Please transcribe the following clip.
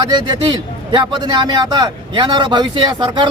आदेश देतील त्या पद्धतीने आम्ही आता येणारं भविष्य या सरकारला.